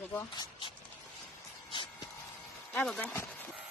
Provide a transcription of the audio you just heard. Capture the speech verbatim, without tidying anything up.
宝宝，来，宝贝。